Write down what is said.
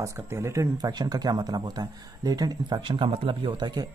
करती है। Latent infection का क्या मतलब होता है? लेटेंट इन्फेक्शन का मतलब ये होता है कि